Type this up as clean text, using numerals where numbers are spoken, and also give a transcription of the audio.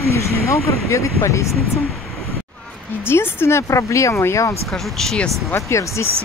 В Нижний Новгород бегать по лестницам. Единственная проблема, я вам скажу честно. Во-первых, здесь